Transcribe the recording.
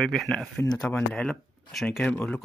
حبايبي إحنا قفلنا طبعا العلب، عشان كده بقول لكم.